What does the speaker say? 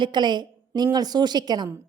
നിങ്ങൾ സൂക്ഷിക്കണം.